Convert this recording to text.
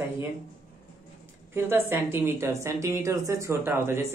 चाहिए। फिर होता है सेंटीमीटर, सेंटीमीटर उससे छोटा होता है, जैसे।